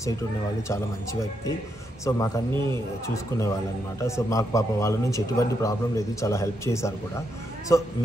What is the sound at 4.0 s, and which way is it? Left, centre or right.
Speech, centre.